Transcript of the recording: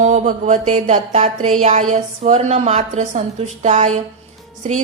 भगवते दत्तात्रेयाय स्वर्णमात्र संतुष्टाय श्री.